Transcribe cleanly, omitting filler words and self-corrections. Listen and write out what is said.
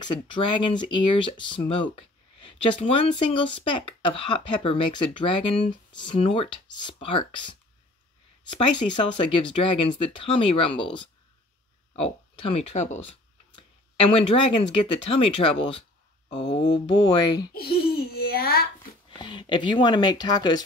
A dragon's ears smoke. Just one single speck of hot pepper makes a dragon snort sparks. Spicy salsa gives dragons the tummy rumbles. Oh, tummy troubles. And when dragons get the tummy troubles, oh boy. Yeah. If you want to make tacos